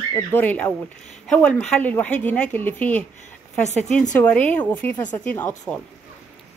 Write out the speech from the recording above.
الدور الأول. هو المحل الوحيد هناك اللي فيه فساتين سواريه وفيه فساتين أطفال.